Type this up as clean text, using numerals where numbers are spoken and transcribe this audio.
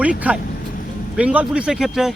পরীক্ষায় বেঙ্গল পুলিশের ক্ষেত্রে।